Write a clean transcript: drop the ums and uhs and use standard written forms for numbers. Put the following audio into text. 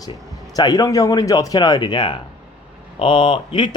자, 이런 경우는 이제 어떻게 나와야 되냐? 일단.